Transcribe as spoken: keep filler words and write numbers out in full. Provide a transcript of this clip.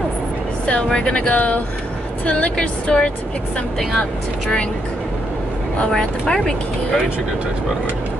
So we're gonna go to the liquor store to pick something up to drink while we're at the barbecue. I didn't check your text, by the way.